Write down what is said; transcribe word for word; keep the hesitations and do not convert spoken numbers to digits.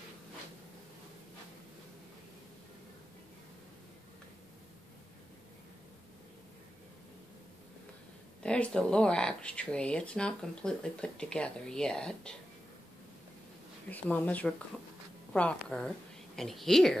There's the Lorax tree. It's not completely put together yet. There's Mama's rocker. And here